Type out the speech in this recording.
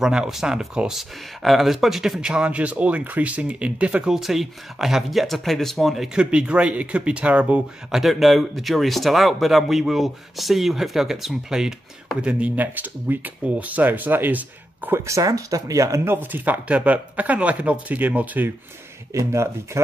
Run out of sand, of course. And there's a bunch of different challenges, all increasing in difficulty. I have yet to play this one. It could be great, it could be terrible. I don't know. The jury is still out, but we will see. Hopefully I'll get this one played within the next week or so. So that is Quicksand. Definitely a novelty factor, but I kind of like a novelty game or two in the collection.